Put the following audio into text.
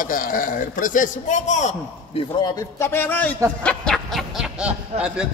Prinses smoko. Mevrouw abi fu tapu en right. A de